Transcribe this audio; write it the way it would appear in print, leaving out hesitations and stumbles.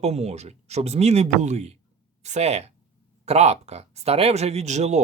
Допоможуть, щоб зміни були. Все. Крапка. Старе вже віджило.